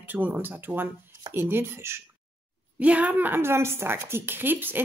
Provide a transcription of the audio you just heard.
Neptun und Saturn in den Fischen. Wir haben am Samstag die Krebs.